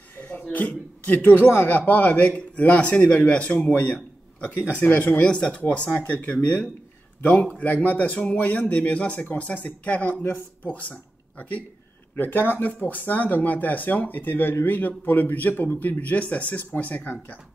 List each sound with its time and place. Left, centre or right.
0.2 s a man's voice: left